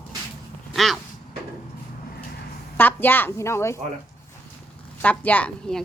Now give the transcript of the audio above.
อ้าว ตับย่างพี่น้องเอ้ย พอแล้ว ตับย่างอหย่าง